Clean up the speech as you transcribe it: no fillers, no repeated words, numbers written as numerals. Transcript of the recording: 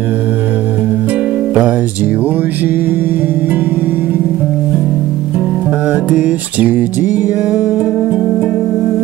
Paz de hoje, a deste dia.